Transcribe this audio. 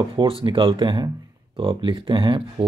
Force निकालते हैं तो आप लिखते हैं।